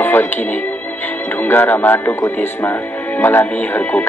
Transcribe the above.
फर्किने ढुङ्गा र माटोको देशमा मलामीहरूको।